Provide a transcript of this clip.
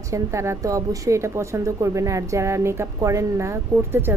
আছেন তারা তো অবশ্যই এটা পছন্দ করবেন, আর যারা মেকআপ করেন না, করতে।